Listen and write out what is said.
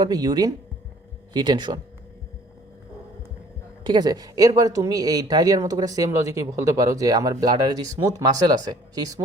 পারবে? Urine retention, ঠিক আছে? এরপরে তুমি এই ডায়রিয়ার মতো করে সেম লজিকে বলতে পারো যে আমার ব্লাডারে যে স্মুথ মাসেল আছে, সেই স্মুথ